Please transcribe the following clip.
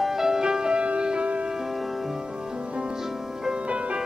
(no speech)